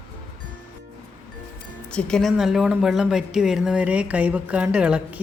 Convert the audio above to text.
ചിക്കന് നല്ലോണം വെള്ളം വറ്റി വരുന്നവരെ കൈവെക്കാണ്ട് ഇളക്കി.